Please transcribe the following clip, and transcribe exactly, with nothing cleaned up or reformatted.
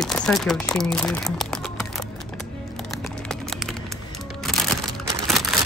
Писать я вообще не вижу.